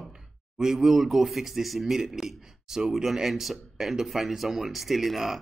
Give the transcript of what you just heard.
We will go fix this immediately so we don't end up finding someone stealing our